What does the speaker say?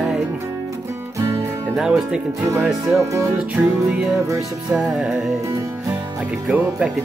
And I was thinking to myself, will this truly ever subside? I could go back to